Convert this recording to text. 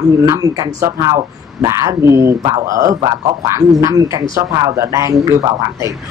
5 căn shop house đã vào ở và có khoảng 5 căn shop house là đang đưa vào hoàn thiện.